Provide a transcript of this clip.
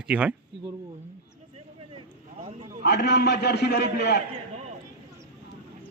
কি হয়? 8 number জার্সিধারী player.